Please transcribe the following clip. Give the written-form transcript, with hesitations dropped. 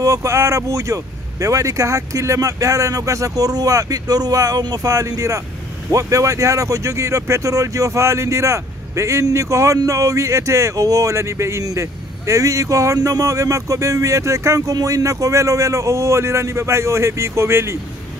Wo ko Arabuujo. Ɓe waɗi ka hakkille maɓɓe hara no gasa ko ruwa, ɓiɗɗo ruwa on o faalindira. Woɓɓe waɗi hara ko jogiiɗo pétrole ji o faalindira. Ɓe inni ko honno o wi'etee, o wowlani ɓe innde. Ɓe wi'i ko honno mawɓe makko ɓen wi'etee, kanko mo inna ko welo welo o wowlirani ɓe ɓay o heɓii ko weli.